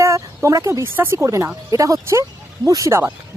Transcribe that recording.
তোমরা কেউ বিশ্বাসই করবে না, এটা হচ্ছে মুর্শিদাবাদ।